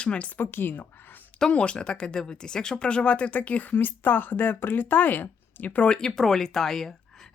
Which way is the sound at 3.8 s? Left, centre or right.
Left.